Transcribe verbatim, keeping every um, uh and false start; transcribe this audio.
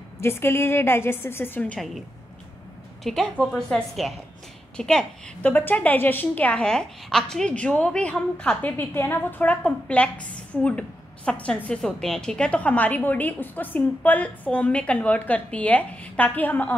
जिसके लिए ये डाइजेस्टिव सिस्टम चाहिए, ठीक है, वो प्रोसेस क्या है, ठीक है। तो बच्चा डाइजेशन क्या है? एक्चुअली जो भी हम खाते पीते हैं ना, वो थोड़ा complex food substances होते हैं, ठीक है। तो हमारी बॉडी उसको सिंपल फॉर्म में कन्वर्ट करती है ताकि हम।